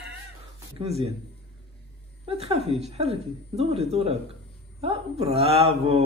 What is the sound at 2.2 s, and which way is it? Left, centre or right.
A woman's voice, right.